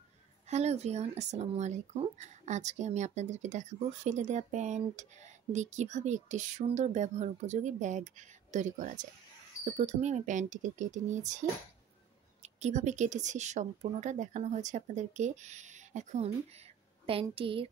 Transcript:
Hello everyone, আসসালামু আলাইকুম। আজকে আমি আপনাদেরকে দেখাবো ফেলে দেওয়া প্যান্ট দিয়ে কিভাবে একটি সুন্দর ব্যবহার উপযোগী ব্যাগ তৈরি করা যায়। তো প্রথমে আমি প্যান্টটিকে কেটে নিয়েছি। কিভাবে কেটেছি সম্পূর্ণটা দেখানো হয়েছে আপনাদেরকে। এখন প্যান্টটির